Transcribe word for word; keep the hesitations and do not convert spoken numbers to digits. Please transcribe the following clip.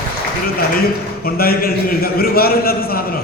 ഒരു തലയും ഉണ്ടായി കഴിഞ്ഞു കഴിഞ്ഞാൽ ഒരു ഉപകാരമില്ലാത്ത സാധനമാണ്.